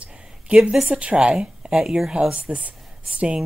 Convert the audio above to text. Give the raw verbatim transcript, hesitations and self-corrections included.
Give this a try at your house, this staying.